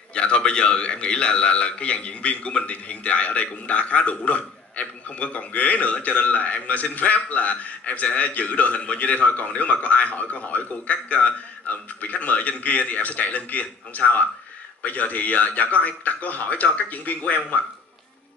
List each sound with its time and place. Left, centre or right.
0.1 s a man's voice: left